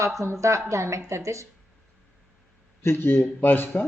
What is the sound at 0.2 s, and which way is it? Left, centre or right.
Speech, right.